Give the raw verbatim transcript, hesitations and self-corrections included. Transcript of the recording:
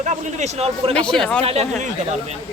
কাপড় কিন্তু বেশি না, অল্প করে কাপড় আছে, চাইলে একজনই নিতে পারবেন।